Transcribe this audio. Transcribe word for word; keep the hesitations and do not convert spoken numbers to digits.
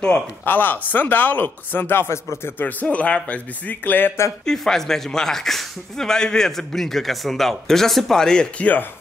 Top. Ah lá, ó, Sundown, louco. Sundown faz protetor solar, faz bicicleta e faz Mad Max. Você vai ver, você brinca com a Sundown. Eu já separei aqui, ó,